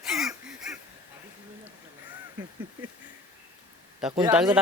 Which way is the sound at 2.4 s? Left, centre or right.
Centre.